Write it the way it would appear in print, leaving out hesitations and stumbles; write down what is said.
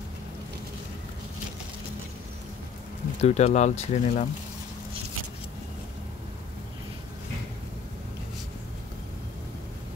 দুইটা লাল ছিঁড়ে নিলাম।